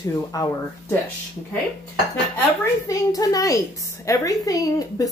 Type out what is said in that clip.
To our dish, okay? Now everything tonight, everything